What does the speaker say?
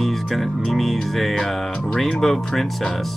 Mimi's a rainbow princess.